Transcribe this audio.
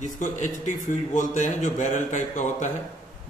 जिसको HT fuse बोलते हैं, जो बैरल टाइप का होता है।